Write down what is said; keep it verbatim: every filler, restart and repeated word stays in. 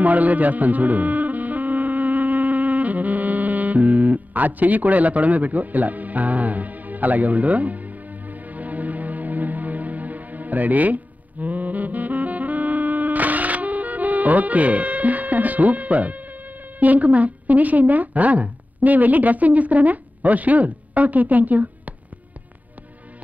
మోడల్గా చేస్తాను చూడు. ఆ చెయ్యి కూడా ఇలా తొడ మీద పెట్టుకో, ఇలా అలాగే ఉండు. Ready? Okay, super. ఏం కుమార్, ఫినిష్ అయిందా? నేను వెళ్ళి dress change చేసుకురానా? Oh sure. Okay, thank you.